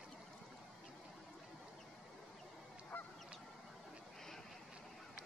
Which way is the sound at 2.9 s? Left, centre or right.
Left.